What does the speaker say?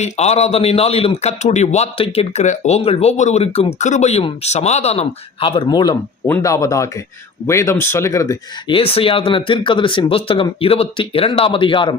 ஆராதனை நாளிலும் கர்த்தருடைய வார்த்தை கேட்கிற உங்கள் ஒவ்வொருவருக்கும் கிருபையும் சமாதானம் அவர் மூலம் உண்டாவதாக. வேதம் சொல்லுகிறது, ஏசாயா தீர்க்கதரிசியின் புஸ்தகம் 22ஆம் அதிகாரம்.